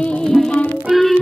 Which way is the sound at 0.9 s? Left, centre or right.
Centre.